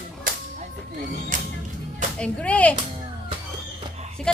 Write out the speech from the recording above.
Angry. Sika.